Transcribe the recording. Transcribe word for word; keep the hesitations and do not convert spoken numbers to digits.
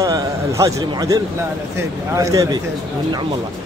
الهاجري معدل؟ لا، العتيبي. العتيبي، نعم والله.